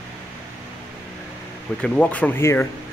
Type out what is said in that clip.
We can walk from here.